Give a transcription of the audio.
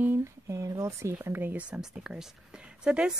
And we'll see if I'm gonna use some stickers. So this